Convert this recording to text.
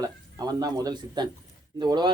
அவன் தான் முதல் சித்தன். இந்த உழவார.